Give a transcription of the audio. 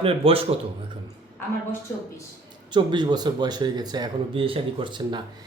আপনার বয়স কত এখন? আমার বয়স 24। 24 বছর বয়স হয়ে গেছে, এখনো বিয়ে শাদী করছেন না।